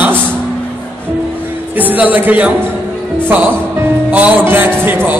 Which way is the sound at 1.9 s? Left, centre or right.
Right.